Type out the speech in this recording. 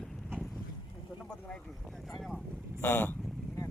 ஆ.